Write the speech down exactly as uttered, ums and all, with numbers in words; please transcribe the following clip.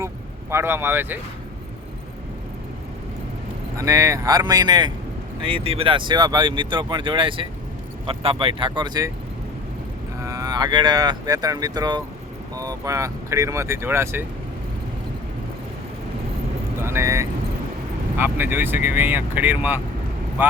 પાડવામાં આવે છે અને હર મહિને અહીંથી બધા સેવાભાવી મિત્રો પણ જોડાય છે. પ્રતાપભાઈ ઠાકોર છે, આગળ બે ત્રણ મિત્રો પણ ખડીરમાંથી જોડાશે. તો અને આપને જોઈ શકે કે અહીંયા ખડીરમાં.